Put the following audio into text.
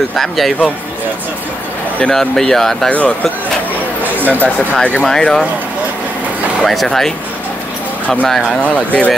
Được 8 giây phải không? Cho nên bây giờ anh ta rất là tức, nên ta sẽ thay cái máy đó. Các bạn sẽ thấy hôm nay phải nói là cái event.